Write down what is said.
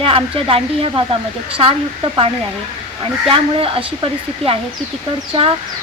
आमच्या दांडी ह्या भागामध्ये क्षारयुक्त पाणी आहे आणि त्यामुळे अशी परिस्थिती आहे की तिकडच्या.